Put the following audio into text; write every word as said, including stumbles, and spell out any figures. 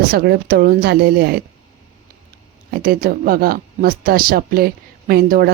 सगळे तळून झालेले आहेत. इथे बघा, मस्त असे आपले मेंदूवडा.